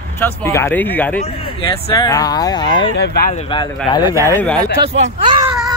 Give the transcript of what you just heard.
Trust fall. He got it. He got it. Yes, sir. All right, all right. Okay, valid, valid, valid. Valid, valid, valid. Trust fall.